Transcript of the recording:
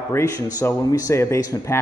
Operation. So when we say a basement